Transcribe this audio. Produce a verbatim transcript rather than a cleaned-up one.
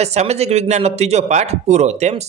સામાજિક વિજ્ઞાનનો ત્રીજો પાઠ પૂરો. તેમ.